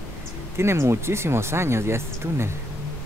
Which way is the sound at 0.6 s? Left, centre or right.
Right.